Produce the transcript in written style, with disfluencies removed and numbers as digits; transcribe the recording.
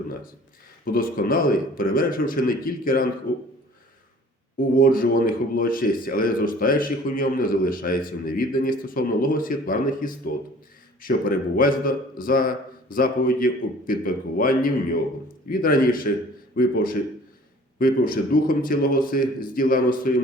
14. Подосконалий, перевершивши не тільки ранг уводжуваних у благочесті, але й зростаючих у ньому, не залишається в невідданні стосовно логосів тварних істот, що перебувають за заповіді у підпорядкуванні в нього. Він раніше, випивши духом ці логоси з ділами своїми,